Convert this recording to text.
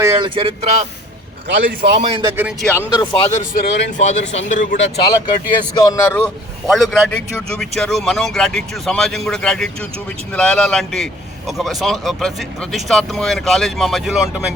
ఏళ్ల చరిత్ర. College form అయిన దగ్గర నుంచి అందరూ fathers, reverend fathers అందరూ కూడా చాలా కర్టియస్గా ఉన్నారు. వాళ్ళు గ్రాటిట్యూడ్ చూపించారు, మనం గ్రాటిట్యూడ్, సమాజం కూడా గ్రాటిట్యూడ్ చూపించింది. లయోలా లాంటి ఒక ప్రతిష్టాత్మకమైన కాలేజ్ మా మధ్యలో ఉంటే మేము.